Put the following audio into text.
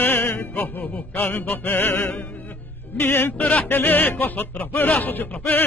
Lejos buscándote, mientras que lejos otros brazos y otros besos.